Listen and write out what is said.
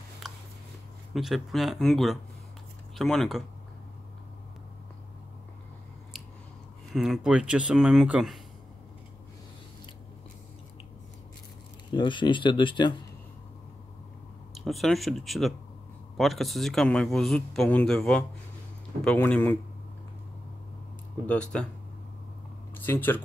Nu se pune în gură. Se mănâncă. Apoi ce să mai mâncăm? Iau și niște de-ăștia. Asta nu știu de ce, dar parcă să zic că am mai văzut pe undeva pe unii mânc cu de-astea. Sincer,